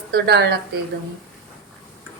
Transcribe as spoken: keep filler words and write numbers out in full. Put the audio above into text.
तर डाळ लागते एकदम.